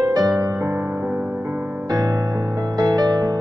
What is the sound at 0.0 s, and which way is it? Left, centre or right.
Music, right.